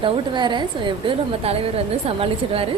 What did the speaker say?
Doubt வேற. So எப்படியும் நம்ம தலைவர் வந்து சமாளிச்சிடுவாரு.